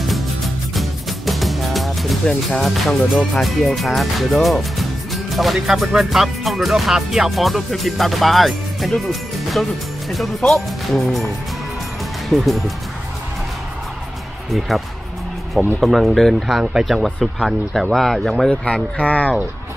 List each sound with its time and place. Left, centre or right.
0.7 s music: centre
2.6 s speech: centre
12.3 s speech: centre
15.8 s speech: centre
18.5 s speech: left